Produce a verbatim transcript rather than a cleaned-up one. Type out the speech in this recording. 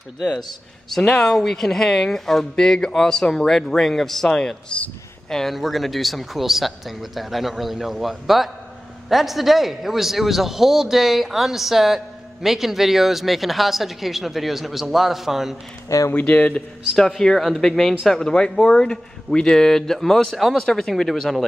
For this. So now we can hang our big, awesome red ring of science. And we're gonna do some cool set thing with that. I don't really know what. But that's the day. It was, it was a whole day on the set, making videos, making Haas educational videos, and it was a lot of fun. And we did stuff here on the big main set with the whiteboard. We did most, almost everything we did was on a